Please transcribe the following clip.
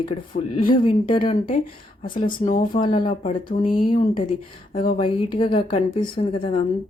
ఇక్కడ full winter అంటే అసలు స్నోఫాల్ అలా పడుతూనే ఉంటుంది. అదిగో వైట్గా కనిపిస్తుంది కదా, అదంతా.